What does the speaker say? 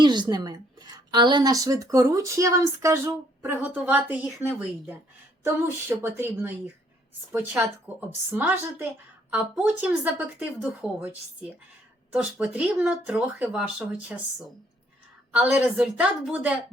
Ніжними. Але на швидкоруч, я вам скажу, приготувати їх не вийде, тому що потрібно їх спочатку обсмажити, а потім запекти в духовочці. Тож потрібно трохи вашого часу. Але результат буде.